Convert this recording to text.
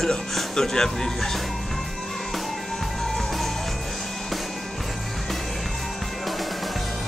Those Japanese guys.